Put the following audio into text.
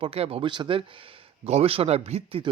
ভবিষ্যতের গবেষণার ভিত্তি।